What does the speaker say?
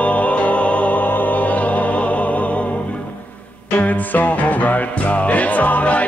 It's all right now. It's all right.